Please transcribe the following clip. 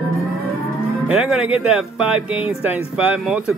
And I'm gonna get that 5 games times 5 multiplier.